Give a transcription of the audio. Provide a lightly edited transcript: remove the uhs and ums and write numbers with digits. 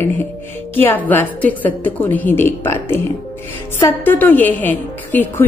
है कि आप वास्तविक सत्य को नहीं देख पाते हैं। सत्य तो यह है कि।